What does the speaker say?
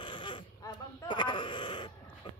Bơm tơ.